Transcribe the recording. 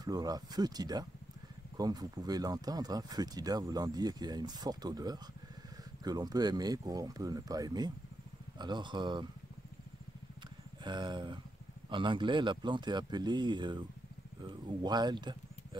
Flora foetida, comme vous pouvez l'entendre, hein, foetida voulant dire qu'il y a une forte odeur que l'on peut aimer, qu'on peut ne pas aimer. Alors, en anglais, la plante est appelée wild.